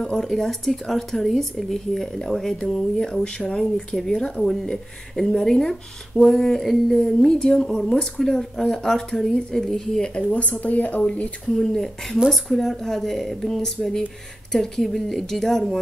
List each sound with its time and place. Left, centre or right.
0.0 s speech: centre
10.3 s speech: left
11.4 s speech: centre